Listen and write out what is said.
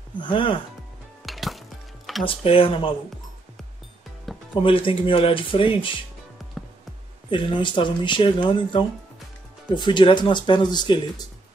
Aham. Nas pernas, maluco. Como ele tem que me olhar de frente, ele não estava me enxergando, então eu fui direto nas pernas do esqueleto.